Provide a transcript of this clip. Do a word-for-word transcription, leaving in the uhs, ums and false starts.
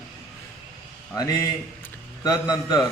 आणि तदनंतर.